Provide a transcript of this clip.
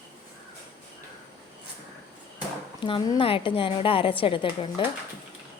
നന്നായിട്ട് ഞാനിവിടെ അരച്ചെടുത്തിട്ടുണ്ട്.